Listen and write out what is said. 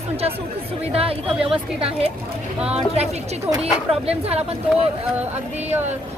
तुमच्या सुख सुविधा इथं व्यवस्थित आहे. ट्रॅफिकची थोडी प्रॉब्लेम झाला, पण तो अगदी.